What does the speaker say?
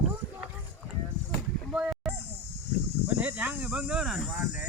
เพิ่นเฮ็ดหยังให้เบิ่งเด้อนั่น